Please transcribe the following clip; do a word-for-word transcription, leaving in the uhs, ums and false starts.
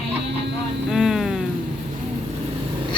อืม